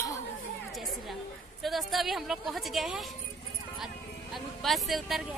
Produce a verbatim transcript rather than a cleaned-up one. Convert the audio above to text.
जय श्री राम। तो दोस्तों अभी हम लोग पहुंच गए हैं, अभी बस से उतर गए।